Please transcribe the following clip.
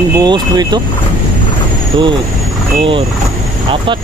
Buhos po ito. 2, 4, 4.